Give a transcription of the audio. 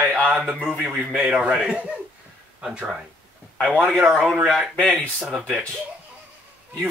On the movie we've made already. I'm trying. I want to get our own react. Man, you son of a bitch. You.